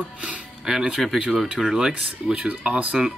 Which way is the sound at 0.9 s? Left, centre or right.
Centre.